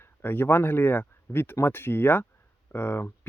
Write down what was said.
Євангеліє від Матфія,